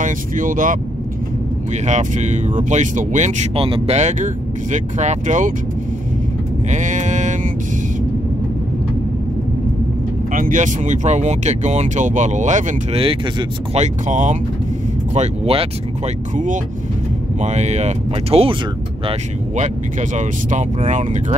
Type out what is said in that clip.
Fueled up. We have to replace the winch on the bagger because it crapped out. And I'm guessing we probably won't get going until about 11 today because it's quite calm, quite wet, and quite cool. My toes are actually wet because I was stomping around in the grass.